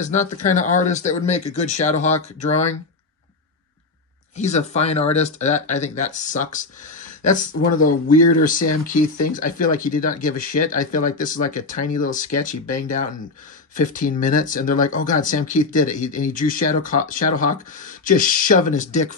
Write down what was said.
Is not the kind of artist that would make a good Shadowhawk drawing. He's a fine artist. I think that sucks. That's one of the weirder Sam Kieth things. I feel like he did not give a shit. I feel like this is like a tiny little sketch he banged out in 15 minutes. And they're like, oh God, Sam Kieth did it. And he drew Shadowhawk just shoving his dick.